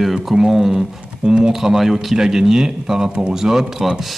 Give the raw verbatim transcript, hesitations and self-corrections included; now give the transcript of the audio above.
Comment on, on montre à Mario qu'il a gagné par rapport aux autres.